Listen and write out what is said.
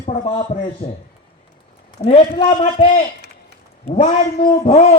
પણ બાપ રહેશે. અને એટલા માટે વાડનું ઢોર.